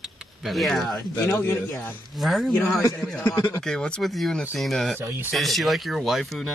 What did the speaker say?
Bad idea. Bad idea. Yeah. You know how I said it was gonna walk? Okay, what's with you and Athena? So you Is she like your waifu now?